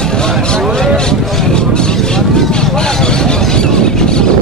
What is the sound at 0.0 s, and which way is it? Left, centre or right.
Vehicle, centre.